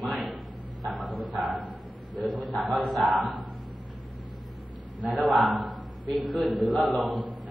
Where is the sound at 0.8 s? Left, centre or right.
Centre.